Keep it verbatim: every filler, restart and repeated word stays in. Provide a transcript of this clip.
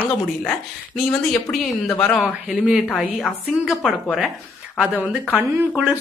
முடியல. நீ வந்து எப்படியும் இந்த வாரம் எலிமினேட் ஆகி அசிங்கப்பட போற. அதை வந்து கண் குளிர்.